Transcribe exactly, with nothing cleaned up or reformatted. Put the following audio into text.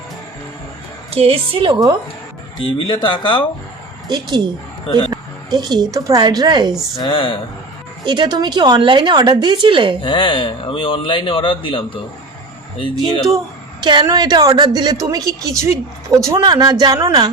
কে এসেছিল গো? টেবিলে তাকাও। এ কি, এ- এ কি, এ তো ফ্রাইড রাইস। হ্যাঁ। এটা তুমি কি অনলাইনে অর্ডার দিয়েছিলে? হ্যাঁ, আমি অনলাইনে অর্ডার দিলাম তো, এই দিয়ে গেল। কিন্তু কেন এটা অর্ডার দিলে? তুমি কি কিছুই বোঝো না, না জানো না?